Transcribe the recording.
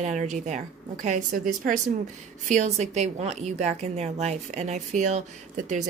Energy there. Okay, so this person feels like they want you back in their life, and I feel that there's